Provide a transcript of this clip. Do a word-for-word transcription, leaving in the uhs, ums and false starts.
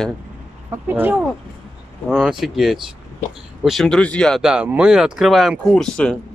Как идиот. Офигеть. В общем, друзья, да, мы открываем курсы.